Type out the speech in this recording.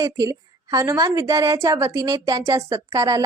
येथील हनुमान विद्यालयाच्या वतीने त्यांच्या सत्काराला.